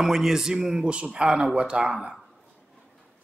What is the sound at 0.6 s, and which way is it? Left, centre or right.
Speech, centre.